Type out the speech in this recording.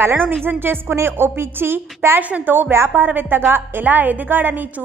కలను నిజం చేసుకునే ఓ పిచ్చి ప్యాషన్తో వ్యాపారవేత్తగా ఎలా ఎదిగాడని.